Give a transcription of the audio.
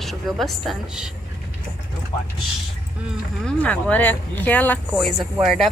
Choveu bastante. Meu pátio. Agora é aquela coisa, guardar.